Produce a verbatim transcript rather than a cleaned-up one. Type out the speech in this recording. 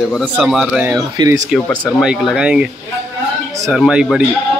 देखो रस्सा मार रहे हैं और फिर इसके ऊपर शरमाई लगाएंगे। शरमाई बड़ी।